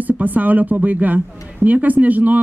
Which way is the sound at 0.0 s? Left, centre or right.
Right.